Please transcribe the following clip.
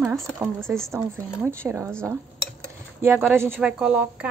Massa, como vocês estão vendo, muito cheirosa, ó. E agora a gente vai colocar.